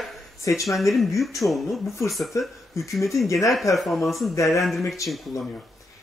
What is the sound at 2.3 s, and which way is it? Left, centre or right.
Speech, left.